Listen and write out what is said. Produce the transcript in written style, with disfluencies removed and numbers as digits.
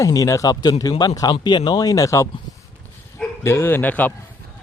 นี่นะครับ จนถึงบ้านขามเปี้ยน้อยนะครับ เด้อนะครับ